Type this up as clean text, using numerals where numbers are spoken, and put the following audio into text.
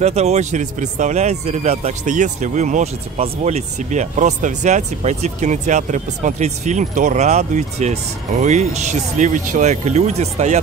Это очередь, представляете, ребят? Так что если вы можете позволить себе просто взять и пойти в кинотеатр и посмотреть фильм, то радуйтесь. Вы счастливый человек. Люди стоят.